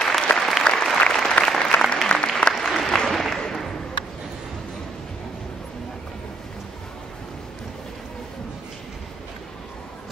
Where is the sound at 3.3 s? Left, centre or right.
Centre.